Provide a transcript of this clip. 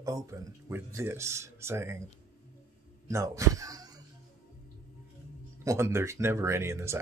Open with this saying, no. One, there's never any in this